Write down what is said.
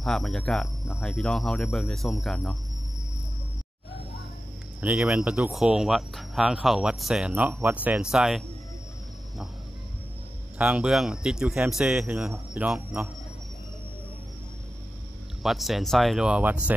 ภาพบรรยากาศเนาะ ให้พี่น้องเฮาได้เบิ่งได้ชมกันเนาะ อันนี้ก็เป็นประตูโค้งวัด ทางเข้าวัดแสนเนาะ วัดแสนไซเนาะ ทางเบื้องติดอยู่แคมเซพี่น้องเนาะ วัดแสนไซหรือว่าวัดแส